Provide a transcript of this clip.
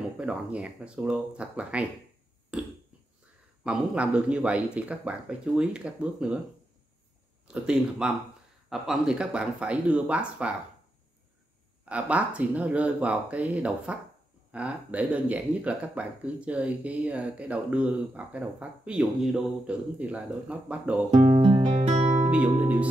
Một cái đoạn nhạc solo thật là hay. Mà muốn làm được như vậy thì các bạn phải chú ý các bước nữa. Đầu tiên hợp âm. Hợp âm thì các bạn phải đưa bass vào. Bass thì nó rơi vào cái đầu phách. Để đơn giản nhất là các bạn cứ chơi cái đầu, đưa vào cái đầu phách. Ví dụ như đô trưởng thì là đô nốt bass đồ. Ví dụ như điệu.